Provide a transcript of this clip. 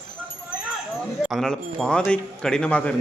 அதனால் பாதை கடினமாக.